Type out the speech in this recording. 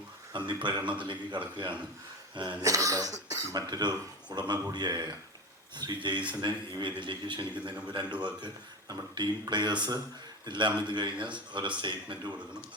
നന്ദി പ്രകടനത്തിലേക്ക് കടക്കുകയാണ്. ഞങ്ങളുടെ മറ്റൊരു ഉടമ കൂടിയായ ശ്രീ ജെയ്സനെ ഈ വേദിയിലേക്ക് ക്ഷണിക്കുന്നതിന് മുമ്പ് രണ്ട് വാക്ക്. നമ്മുടെ ടീം പ്ലെയേഴ്സ് എല്ലാം ഇത് കഴിഞ്ഞാൽ ഓരോ സ്റ്റേറ്റ്മെൻറ്റ് കൊടുക്കണം.